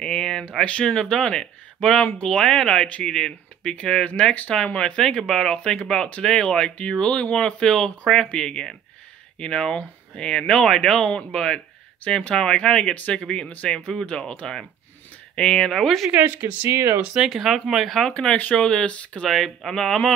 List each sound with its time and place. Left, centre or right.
0.0 s a sound: centre
0.7 s speech: left
3.7 s speech: left
5.6 s speech: left
12.0 s speech: left; by 16.1 s centre
16.6 s speech: right
17.3 s speech: centre
17.8 s speech: centre
18.1 s speech: left
18.7 s speech: centre
19.2 s speech: centre